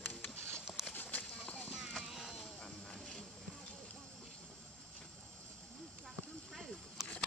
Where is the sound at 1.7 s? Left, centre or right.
Centre.